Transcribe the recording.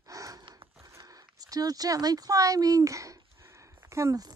Still gently climbing. Kind of